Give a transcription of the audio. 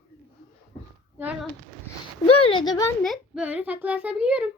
Böyle de ben de böyle takla atabiliyorum.